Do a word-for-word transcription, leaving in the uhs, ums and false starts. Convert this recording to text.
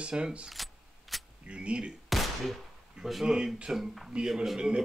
Sense, you need it. Yeah, You for sure. need to be able to manipulate.